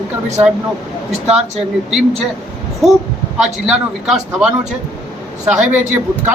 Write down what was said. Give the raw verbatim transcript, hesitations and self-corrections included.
શંકરભાઈ સાહેબનો વિસ્તાર છે, એમની ટીમ છે. ખૂબ આ જિલ્લાનો વિકાસ થવાનો છે. સાહેબે જે ભૂતકાળ